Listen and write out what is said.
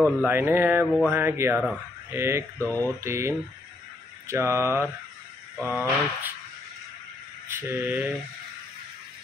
लाइनें हैं वो हैं 11, 1 2 3 4 5 6।